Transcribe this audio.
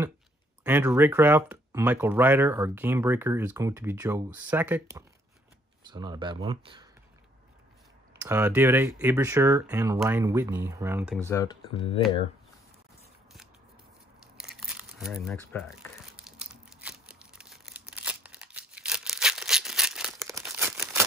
Andrew Raycraft, Michael Ryder. Our game breaker is going to be Joe Sakic. So not a bad one. David Aebischer and Ryan Whitney rounding things out there. All right, next pack.